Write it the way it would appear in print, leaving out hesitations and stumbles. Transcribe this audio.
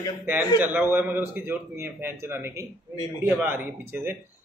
Fan चल रहा हुआ है मगर उसकी जरूरत नहीं है फैन चलाने की, ठंडी हवा आ रही है पीछे से।